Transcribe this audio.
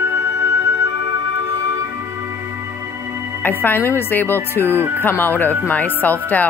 I finally was able to come out of my self-doubt.